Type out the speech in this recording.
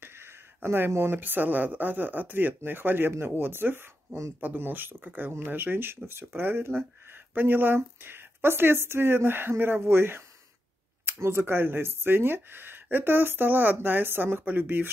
Она ему написала ответный хвалебный отзыв. Он подумал, что какая умная женщина, все правильно поняла. Впоследствии на мировой музыкальной сцене это стала одна из самых полюбившихся.